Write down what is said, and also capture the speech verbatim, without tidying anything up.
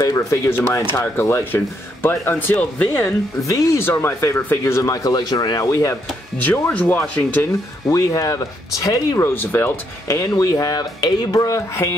Favorite figures in my entire collection. But until then, these are my favorite figures in my collection right now. We have George Washington, we have Teddy Roosevelt, and we have Abraham